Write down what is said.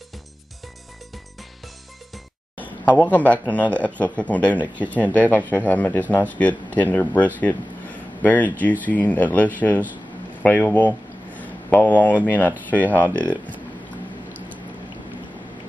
Hi, welcome back to another episode of Cooking with Dave in the Kitchen. Today I'd like to show you how I made this nice, good, tender brisket. Very juicy, delicious, flavorful. Follow along with me and I'll show you how I did it.